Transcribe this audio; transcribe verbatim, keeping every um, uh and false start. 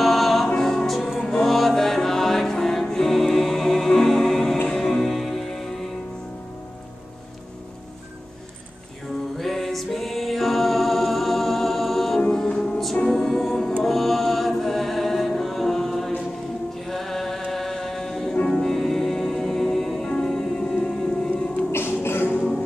To more than I can be. You raise me up to more than I can be.